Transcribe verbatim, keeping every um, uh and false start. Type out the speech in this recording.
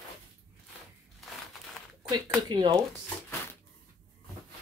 Quick cooking oats.